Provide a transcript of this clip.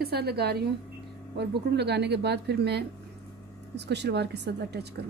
के साथ लगा रही हूँ और बुकरम लगाने के बाद फिर मैं इसको शलवार के साथ अटैच करूँ।